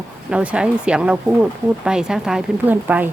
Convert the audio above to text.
เราใช้เสียงเราพูดไปทักทายเพื่อนๆไป